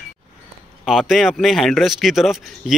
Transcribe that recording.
आते हैं अपने हैंडरेस्ट की तरफ। ये